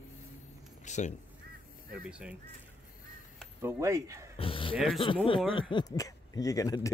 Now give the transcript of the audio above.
Soon. It'll be soon. But wait, there's more. You're gonna do.